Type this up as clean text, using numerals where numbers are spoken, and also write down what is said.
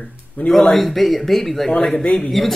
When you were like a baby, like a baby. Even.